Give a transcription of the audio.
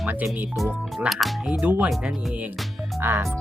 มันจะมีตัวของรหัสให้ด้วยนั่นเอง